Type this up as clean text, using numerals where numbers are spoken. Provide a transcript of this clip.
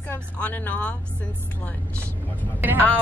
On and off since lunch.